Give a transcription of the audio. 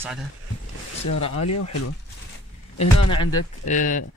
تصعدها. سيارة عالية وحلوة. هنا عندك.